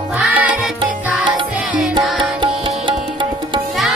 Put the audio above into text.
भारत का सेनानी।